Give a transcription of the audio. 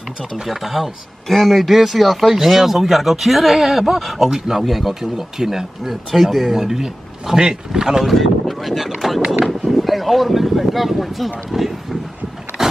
We told them to get out the house. Damn, they did see our face. Damn, so we gotta go kill their ass, bro. Oh, we ain't gonna kill. We gonna kidnap. Yeah, take that. You wanna do that? Come on. I know it's right there at the front too. Hey, hold them niggas at gunpoint too. All right, yeah.